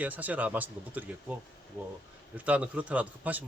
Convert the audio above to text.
사셔라 말씀도 못 드리겠고, 뭐 일단은 그렇더라도 급하신.